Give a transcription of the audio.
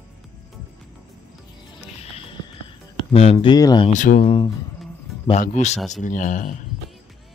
Nanti langsung bagus hasilnya.